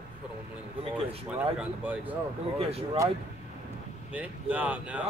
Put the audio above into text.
Put all the money in the cars. Let me guess, you ride? That's why I never got in the bikes. Let me guess, you ride? Me? No.